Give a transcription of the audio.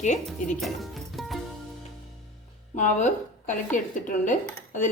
ഇരിക്കണം. മാവ് കലക്കിയെടുത്തിട്ടുണ്ട്.